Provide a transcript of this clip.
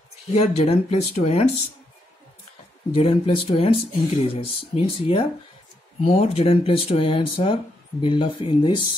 Here Zn plus 2 ions increases, means here more Zn plus 2 ions are built up in this.